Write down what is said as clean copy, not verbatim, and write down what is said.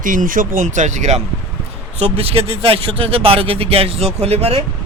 350 গ্রাম। 24 KG 400 থেকে 12 KG gas যোগ হলে পারে।